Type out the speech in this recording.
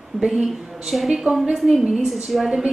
वहीं शहरी कांग्रेस ने मिनी सचिवालय में।